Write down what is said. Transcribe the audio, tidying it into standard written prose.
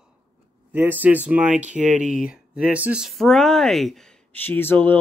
This is my kitty. This is Fry. She's a little